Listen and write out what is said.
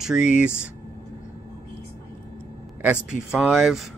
Trees SP5.